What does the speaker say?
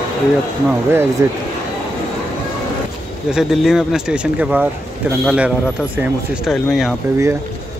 ये अपना हो गया एग्ज़िट। जैसे दिल्ली में अपने स्टेशन के बाहर तिरंगा लहरा रहा था, सेम उसी स्टाइल में यहाँ पे भी है।